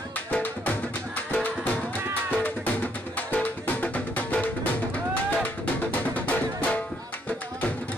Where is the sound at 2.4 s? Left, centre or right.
Left.